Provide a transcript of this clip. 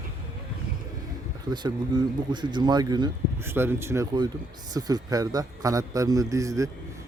Arkadaşlar bugün bu kuşu cuma günü kuşların içine koydum. Sıfır perde, kanatlarını dizdi.